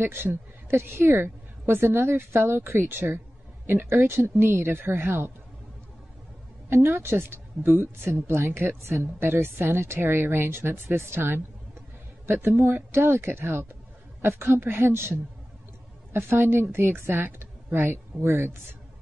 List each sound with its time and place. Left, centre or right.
0.0 s a woman's voice: right
6.7 s a woman's voice: right
12.3 s a woman's voice: right